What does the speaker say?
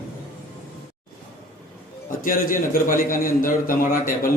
અત્યારે જે નગરપાલિકાની અંદર તમારા ટેબલ.